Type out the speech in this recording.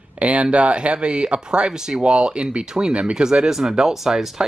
and have a privacy wall in between them, because that is an adult-sized